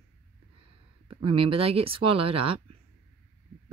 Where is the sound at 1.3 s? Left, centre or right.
Right.